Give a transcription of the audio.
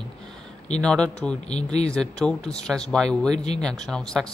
in order to increase the total stress by wedging action of